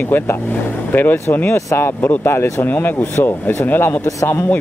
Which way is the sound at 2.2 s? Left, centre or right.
Left.